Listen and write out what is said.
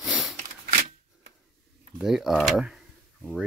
They are